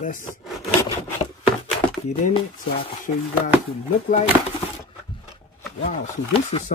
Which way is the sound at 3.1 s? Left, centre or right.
Left.